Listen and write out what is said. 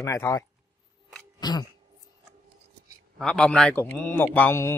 Này thôi. Đó, bông này cũng một bông.